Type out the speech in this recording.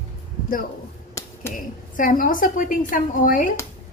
dough. Okay, so I'm also putting some oil.